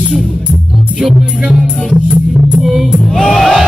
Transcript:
Πιο μεγάλος.